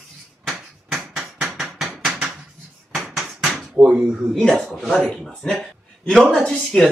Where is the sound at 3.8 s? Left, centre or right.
Centre.